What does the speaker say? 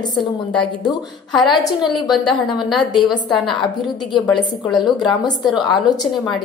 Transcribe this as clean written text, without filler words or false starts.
ನಡೆಸಲು ಮುಂದಾಗಿದ್ದು, ಹರಾಜಿನಲ್ಲಿ ಬಂದ ಹಣವನ್ನು ದೇವಸ್ಥಾನ ಅಭಿವೃದ್ಧಿಗೆ ಬಳಸಿಕೊಳ್ಳಲು ಗ್ರಾಮಸ್ಥರು ಆಲೋಚನೆ ಮಾಡಿ.